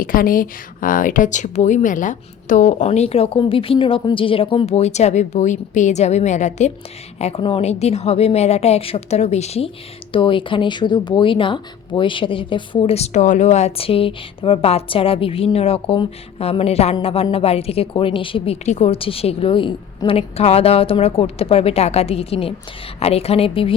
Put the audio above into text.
এখানে এটা হচ্ছে বই মেলা। তো অনেক রকম বিভিন্ন রকম যে যেরকম বই চাবে বই পেয়ে যাবে মেলাতে। এখনও অনেক দিন হবে মেলাটা, এক সপ্তাহেরও বেশি। তো এখানে শুধু বই না, বইয়ের সাথে সাথে ফুড স্টলও আছে। তারপর বাচ্চারা বিভিন্ন রকম মানে রান্না বান্না বাড়ি থেকে করে নিয়ে এসে বিক্রি করছে, সেগুলোই মানে খাওয়া দাওয়া তোমরা করতে পারবে টাকা দিয়ে কিনে। আর এখানে বিভিন্ন।